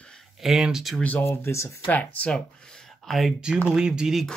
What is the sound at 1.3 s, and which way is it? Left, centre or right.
Speech, left.